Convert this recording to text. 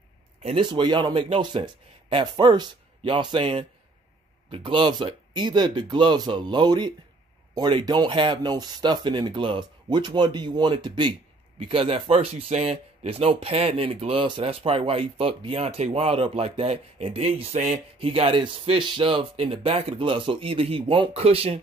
And this is where y'all don't make no sense. At first, y'all saying the gloves are either the gloves are loaded or they don't have no stuffing in the gloves. Which one do you want it to be? Because at first you saying there's no padding in the gloves, so that's probably why he fucked Deontay Wilder up like that. And then you saying he got his fist shoved in the back of the glove. So either he won't cushion